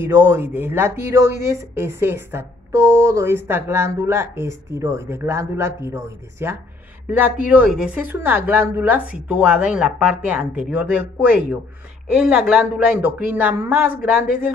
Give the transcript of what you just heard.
Tiroides. La tiroides es esta. Toda esta glándula es tiroides, glándula tiroides, ¿ya? La tiroides es una glándula situada en la parte anterior del cuello. Es la glándula endocrina más grande del